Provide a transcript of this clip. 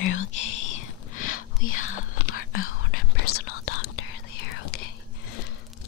Okay? We have our own personal doctors here, okay?